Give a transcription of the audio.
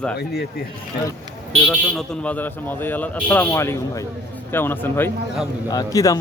প্রিয় দর্শক, নতুন বাজার আসে মজাই আলাদা। আসসালামু আলাইকুম ভাই, কেমন আছেন ভাই? কি দাম?